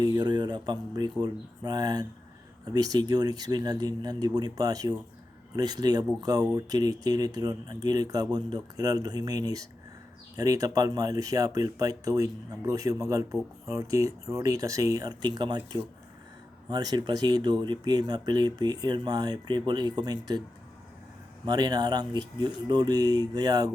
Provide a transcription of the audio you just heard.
Yoriola, Pambricol, Brian, Abisti Junix, Bin Laden, Andy Bonifacio, Leslie Abugao, Urchili, Tinitron, Angelica Bondoc, Gerardo Jimenez, Charita Palma, Elisha Fight to Win, Ambrosio Magalpok, Rorita Say, Arting Camacho, Marcel Placido, Lipiema Felipe, Elma, Triple A Commented, Marina Arangis, Loli Gayago.